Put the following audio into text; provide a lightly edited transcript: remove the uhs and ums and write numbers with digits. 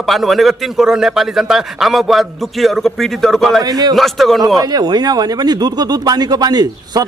पार्नु भनेको 3 करोड नेपाली जनता, आमा बुवा दुखीहरूको, पीडितहरूको लागि नष्ट गर्नु हो। तपाईँले होइन भने पनि दुधको दुध पानीको पानी।